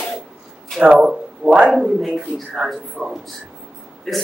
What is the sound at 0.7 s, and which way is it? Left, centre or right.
Speech, right.